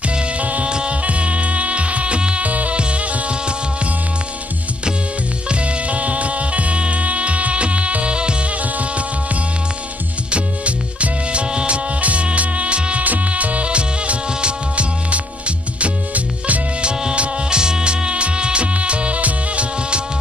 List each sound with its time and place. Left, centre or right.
0.4 s music: right
0.7 s music: right
5.5 s music: right
8.7 s music: right
13.0 s music: right
16.8 s music: right